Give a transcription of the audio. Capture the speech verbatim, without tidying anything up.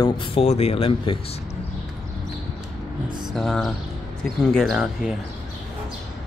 Built for the Olympics. Let's uh, see if we can get out here.